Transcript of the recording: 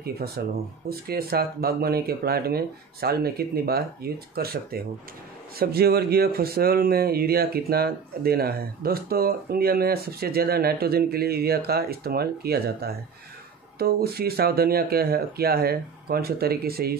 की फसल हो उसके साथ बागवानी के प्लांट में साल में कितनी बार यूज कर सकते हो। सब्जी वर्गीय फसल में यूरिया कितना देना है। दोस्तों, इंडिया में सबसे ज़्यादा नाइट्रोजन के लिए यूरिया का इस्तेमाल किया जाता है, तो उसकी सावधानियाँ क्या है, कौन से तरीके से यूज।